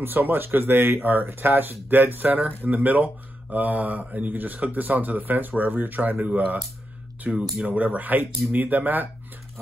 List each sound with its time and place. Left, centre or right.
0.0 s speech: right